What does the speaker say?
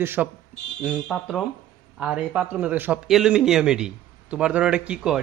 সব পাত্রম, আর এই পাত্র সব অ্যালুমিনিয়ামেরই। তোমার ধরো এটা কি কয়?